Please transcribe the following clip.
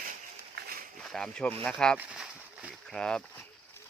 ติดตามชมนะครับ ดีครับ